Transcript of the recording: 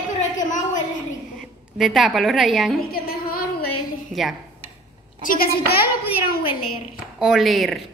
Pero el que más huele rico. Destápalo, Ryan. El que mejor huele. Ya. Chicas, si ustedes lo pudieran hueler. Oler.